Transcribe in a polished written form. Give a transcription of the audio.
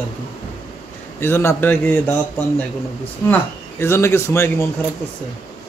আর কি। এই জন্য আপনারা কি দাওয়াত পান নাই কোনো কিছু? না। এই জন্য কি সময় কি মন খারাপ করছে?